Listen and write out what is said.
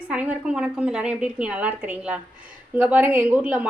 அனைவருக்கும் வணக்கம். எல்லாரும் எப்படி இருக்கீங்க? நல்லா இருக்கிறீங்களா? இங்கே பாருங்கள், எங்கள் ஊரில்.